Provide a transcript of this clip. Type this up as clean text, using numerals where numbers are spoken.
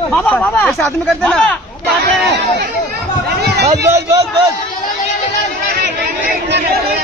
बाबा बाबा एक साथ में करते ना। बस बस बस बस।